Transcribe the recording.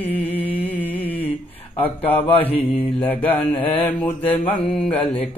अकबही लगन मुद मंगल।